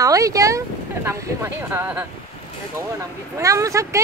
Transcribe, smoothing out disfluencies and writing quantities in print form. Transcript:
Nổi chứ. 5 kg mấy mà. Cái cũ 5 kg mấy. 5-6 kg.